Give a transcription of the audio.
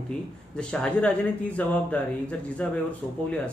होती. जर शहाजीराजाने ती जबाबदारी जर जिजाबाईवर सोपवली.